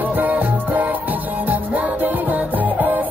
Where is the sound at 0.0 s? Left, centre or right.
Right.